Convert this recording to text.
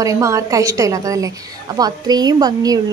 പറയുമ്പോൾ ആർക്കാ ഇഷ്ടമില്ലാത്തതല്ലേ? അപ്പോൾ അത്രയും ഭംഗിയുള്ള.